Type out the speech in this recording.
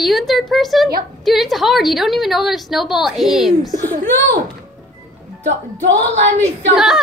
You in third person? Yep. Dude, it's hard. You don't even know where Snowball aims. No! Don't let me stop.